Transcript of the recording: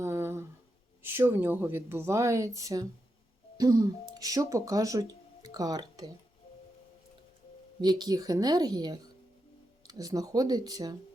Що в нього відбувається, що покажуть карти, в яких енергіях знаходиться.